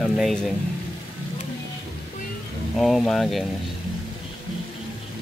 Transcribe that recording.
Amazing. Oh my goodness.